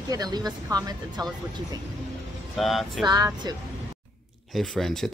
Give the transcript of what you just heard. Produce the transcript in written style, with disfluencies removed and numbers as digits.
It and leave us a comment and tell us what you think. Satu. Satu. Hey friends, hit